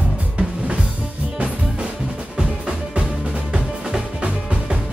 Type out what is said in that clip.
(no speech)